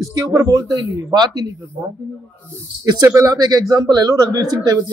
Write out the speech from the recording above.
इसके ऊपर बोलते ही नहीं है, बात ही नहीं करते। इससे पहले आप एक एग्जाम्पल ले लो रघुवीर सिंह तेवतिया।